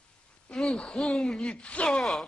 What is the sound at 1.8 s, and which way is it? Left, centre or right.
Speech, centre.